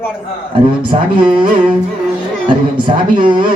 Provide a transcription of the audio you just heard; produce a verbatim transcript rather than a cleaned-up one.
அறிவும் சாமியே, அறிவும் சாமியே.